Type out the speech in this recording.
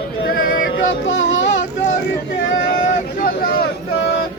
Tegh Bahadur کے چلت۔